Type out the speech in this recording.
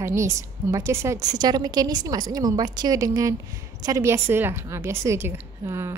Membaca secara mekanis ni maksudnya membaca dengan cara biasa lah. Biasa je.